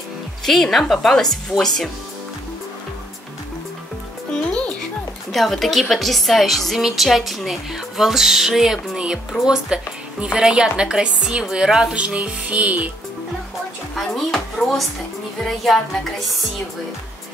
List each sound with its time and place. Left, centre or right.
0.5 s a woman's voice: centre
4.5 s music: centre
5.3 s a woman's voice: centre
13.9 s a woman's voice: centre